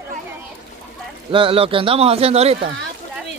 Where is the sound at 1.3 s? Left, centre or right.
Right.